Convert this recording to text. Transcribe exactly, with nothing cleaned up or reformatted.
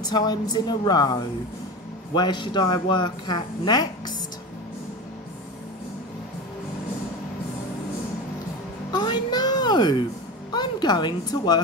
Times in a row. Where should I work at next? I know! I'm going to work.